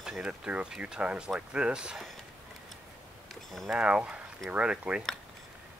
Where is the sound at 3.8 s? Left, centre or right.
Centre.